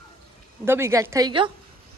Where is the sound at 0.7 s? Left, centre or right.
Centre.